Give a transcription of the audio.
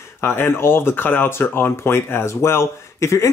And all of the cutouts are on point as well. If you're